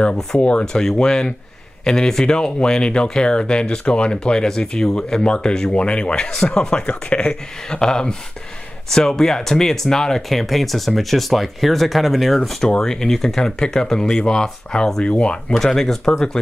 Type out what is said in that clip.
Before until you win. And then if you don't win, you don't care, then just go on and play it as if you had marked it as you won anyway. So I'm like, okay. So, but yeah, to me, it's not a campaign system. It's just like, here's a kind of a narrative story, and you can kind of pick up and leave off however you want, which I think is perfectly